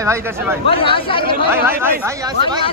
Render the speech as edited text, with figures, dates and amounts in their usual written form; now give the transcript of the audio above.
भाई इधर से भाई, भाई भाई भाई भाई यहाँ से भाई।